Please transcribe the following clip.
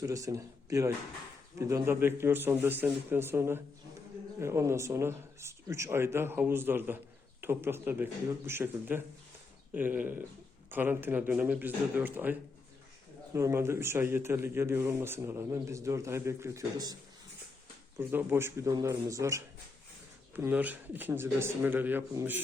Süresini bir ay bidonda bekliyor son beslendikten sonra. Ondan sonra 3 ayda havuzlarda, toprakta bekliyor. Bu şekilde karantina dönemi bizde 4 ay. Normalde 3 ay yeterli geliyor olmasına rağmen biz 4 ay bekletiyoruz. Burada boş bidonlarımız var. Bunlar ikinci beslemeleri yapılmış.